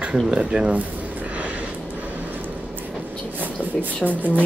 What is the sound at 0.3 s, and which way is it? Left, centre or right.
Speech, centre.